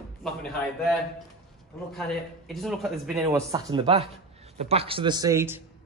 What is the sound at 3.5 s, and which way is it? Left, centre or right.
Speech, centre.